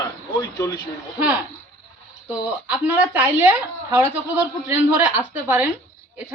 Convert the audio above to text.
ওই 40 মিনিট। হ্যাঁ, তো আপনারা চাইলে হাওড়া চক্রধরপুর ট্রেন ধরে আসতে পারেন।